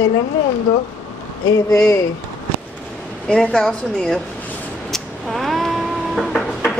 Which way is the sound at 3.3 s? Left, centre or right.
Centre.